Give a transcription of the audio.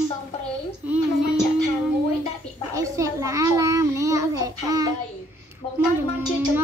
ផ្សងព្រេងក្នុងមជ្ឈដ្ឋានមួយដែលពិបាករស់នៅបំផុតលើភពផែនដី បង្កើតបានជា